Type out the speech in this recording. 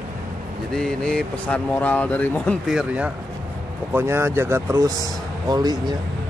Jadi ini pesan moral dari montirnya. Pokoknya jaga terus olinya.